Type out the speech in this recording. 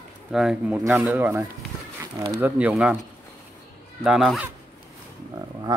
Đây một ngăn nữa các bạn này. Đấy, rất nhiều ngăn, đa năng.